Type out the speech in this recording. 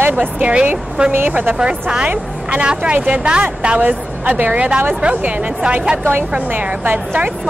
Was scary for me for the first time. And after I did that, that was a barrier that was broken. And so I kept going from there. But start small.